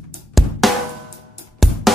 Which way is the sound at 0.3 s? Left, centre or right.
Centre.